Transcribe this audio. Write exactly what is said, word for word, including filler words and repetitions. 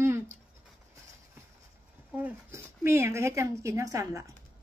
ม โอ้ยมีหยังก็เฮ็ดจั่งกินจั่งซั้นล่ะ